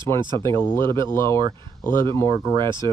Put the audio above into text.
Wanted something a little bit lower, a little bit more aggressive.